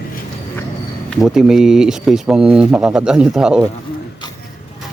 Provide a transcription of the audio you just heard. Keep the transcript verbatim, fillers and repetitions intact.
Buti may space pang makakadaan yung tao eh.